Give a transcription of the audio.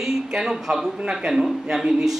কেন ভাবুক না কেন যে আমি।